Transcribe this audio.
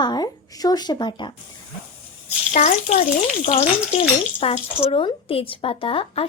আর সর্ষে বাটা। তারপরে গরম তেলে পাঁচফোড়ন, তেজপাতা আর